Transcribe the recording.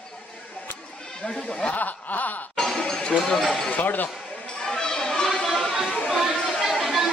छोड़ दो।